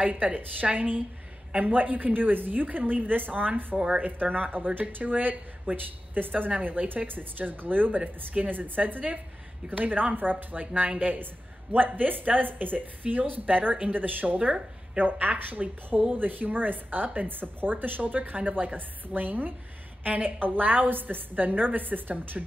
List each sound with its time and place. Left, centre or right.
0.1 s a woman's voice: right
3.7 s speech: centre
4.0 s a woman's voice: right
6.5 s a woman's voice: right
11.7 s a woman's voice: right